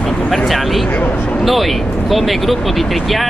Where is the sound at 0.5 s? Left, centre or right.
Centre.